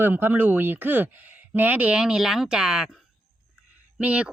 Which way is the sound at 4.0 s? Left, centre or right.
Centre.